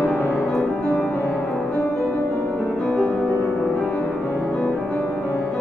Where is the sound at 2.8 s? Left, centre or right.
Centre.